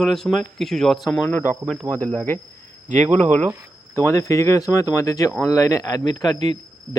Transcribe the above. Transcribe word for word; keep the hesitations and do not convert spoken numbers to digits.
সময় কিছু যৎসামান্য ডকুমেন্ট তোমাদের লাগে, যেগুলো হলো তোমাদের ফিজিক্যালের সময় তোমাদের যে অনলাইনে অ্যাডমিট কার্ডটি।